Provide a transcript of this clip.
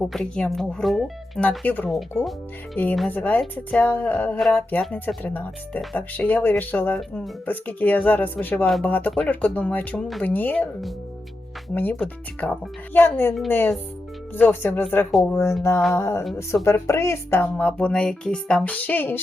Приємну гру на півроку, і називається ця гра "П'ятниця 13". Так що я вирішила, оскільки я зараз вишиваю багатокольорку, думаю, чому б ні, мені буде цікаво. Я не зовсім розраховую на суперприз там або на якийсь там ще інший.